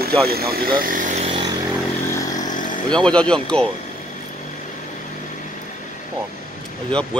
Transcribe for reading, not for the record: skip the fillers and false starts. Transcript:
椒盐呢，我觉得味道就很够了。哦，而且它不会。